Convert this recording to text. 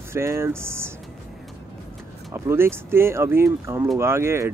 Friends, आप लोग देख सकते हैं अभी हम लोग आ गए।